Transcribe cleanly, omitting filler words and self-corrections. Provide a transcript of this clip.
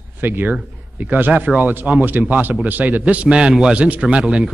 Figure, because after all, it's almost impossible to say that this man was instrumental in